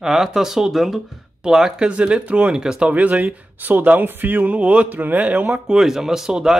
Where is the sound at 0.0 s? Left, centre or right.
Centre.